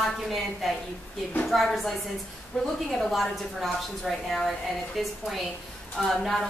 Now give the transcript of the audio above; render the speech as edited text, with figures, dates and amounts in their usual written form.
Document that you give your driver's license. We're looking at a lot of different options right now, and at this point, not